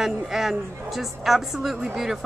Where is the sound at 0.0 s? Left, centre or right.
Centre.